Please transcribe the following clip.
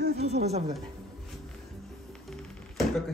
寒い寒い寒い。